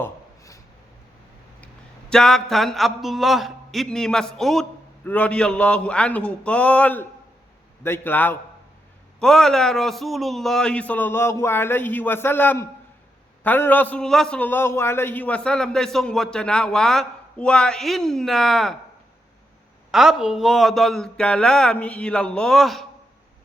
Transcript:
จากท่านอับดุลลอฮ์อิบนีมัสอูดรอฎิยัลลอฮุอันฮุกอล ได้กล่าว กอลารอซูลุลลอฮิศ็อลลัลลอฮุอะลัยฮิวะซัลลัม ท่านรอซูลุลลอฮ์ศ็อลลัลลอฮุอะลัยฮิวะซัลลัมได้ทรงวจนะว่า وإن أبغض الكلام إلى الله.